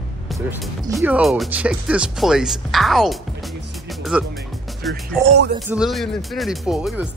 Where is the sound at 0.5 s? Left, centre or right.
Centre.